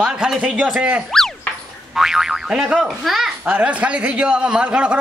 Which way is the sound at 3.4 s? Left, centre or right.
Centre.